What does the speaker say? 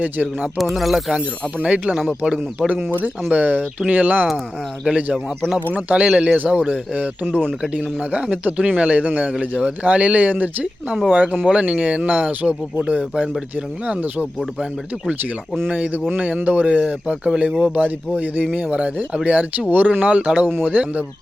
தேய்ச்சி இருக்கணும். அப்போ வந்து நல்லா காஞ்சிரும். அப்போ நைட்டில் நம்ம படுக்கணும். படுக்கும்போது நம்ம துணியெல்லாம் கலீஜாகும். அப்போ என்ன பண்ணணும், தலையில் லேசாக ஒரு துண்டு ஒன்று கட்டிக்கணும்னாக்கா மித்த துணி மேலே எதுவும் கலீஜாகாது. காலையில் எழுந்திரிச்சு நம்ம வழக்கம் போல் நீங்கள் என்ன சோப்பு போட்டு பயன்படுத்திக்கிறீங்களோ அந்த சோப்பு போட்டு பயன்படுத்தி குளிச்சிக்கலாம். ஒன்று இதுக்கு ஒன்று எந்த ஒரு பக்க விளைவோ பாதிப்போ எதுவுமே வராது. அப்படி அரைச்சி ஒரு நாள் தடவும் போது அந்த